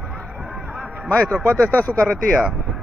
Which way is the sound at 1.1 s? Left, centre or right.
Left.